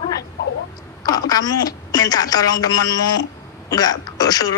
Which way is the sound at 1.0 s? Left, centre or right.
Left.